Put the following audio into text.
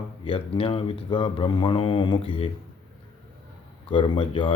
यज्ञा वितता ब्रह्मणो मुखे. कर्म.